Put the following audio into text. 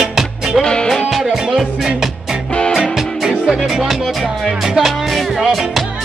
Good God of mercy. We sing it one more time. Time come.